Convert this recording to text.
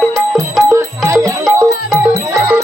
அம்மா தாய்.